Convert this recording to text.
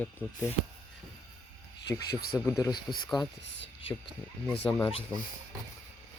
Плоти. Що якщо все буде розпускатись, щоб не замерзло.